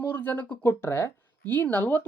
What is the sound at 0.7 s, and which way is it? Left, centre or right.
Speech, left.